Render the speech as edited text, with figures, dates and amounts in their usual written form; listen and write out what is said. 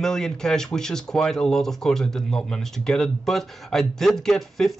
Million cash, which is quite a lot. Of course, I did not manage to get it, but I did get 50.